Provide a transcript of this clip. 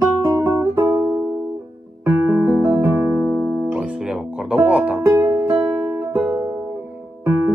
Poi suoniamo corda vuota.